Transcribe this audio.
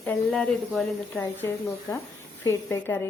എല്ലാവരും ഇതുപോലെ ഒന്ന് ട്രൈ ചെയ്ത് നോക്കുക, ഫീഡ്ബാക്ക് അറിയിക്കുക.